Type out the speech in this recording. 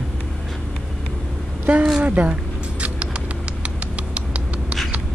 Да, да.